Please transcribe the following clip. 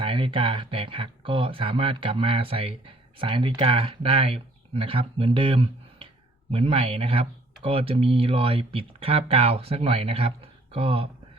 ายนาฬิกาแตกหักก็สามารถกลับมาใส่สายนาฬิกาได้นะครับ เหมือนเดิม เหมือนใหม่นะครับ ก็จะมีรอยปิดคราบกาวสักหน่อยนะครับ ก็